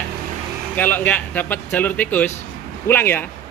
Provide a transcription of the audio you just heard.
Kalau nggak dapat jalur tikus, pulang ya.